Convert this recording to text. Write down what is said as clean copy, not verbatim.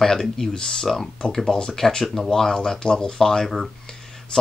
I had to use Pokeballs to catch it in the wild at level 5 or